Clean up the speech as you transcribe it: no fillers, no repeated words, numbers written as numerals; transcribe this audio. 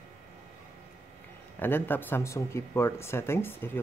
And then tap Samsung keyboard settings. If you